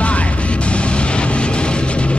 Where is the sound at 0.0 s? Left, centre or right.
Left.